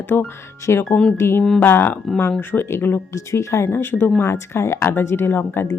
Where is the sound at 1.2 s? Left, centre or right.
Left.